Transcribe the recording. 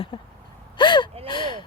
Eller hur?